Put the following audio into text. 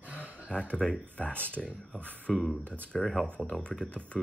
Activate fasting of food. That's very helpful. Don't forget the food.